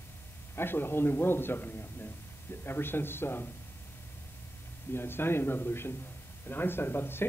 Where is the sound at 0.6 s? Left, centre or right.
Left.